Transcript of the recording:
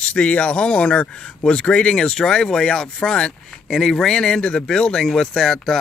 The homeowner was grading his driveway out front, and he ran into the building with that